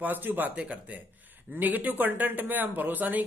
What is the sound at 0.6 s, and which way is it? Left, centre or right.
Speech, right.